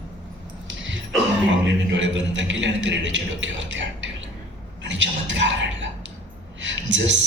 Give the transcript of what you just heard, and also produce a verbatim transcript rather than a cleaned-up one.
माऊलीने डोळे बंद केले आणि त्या रेड्याच्या डोक्यावरती हात ठेवला आणि चमत्कार घडला. जस.